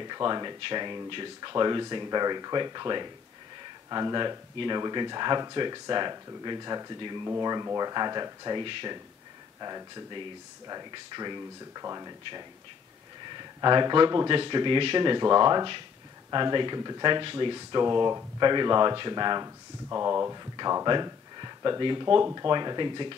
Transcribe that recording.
Climate change is closing very quickly, and that, you know, we're going to have to accept that we're going to have to do more and more adaptation to these extremes of climate change. Global distribution is large, and they can potentially store very large amounts of carbon. But the important point, I think, to